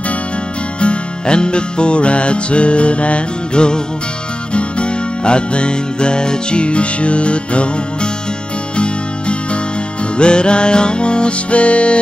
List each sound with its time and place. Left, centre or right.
0.7 s music: left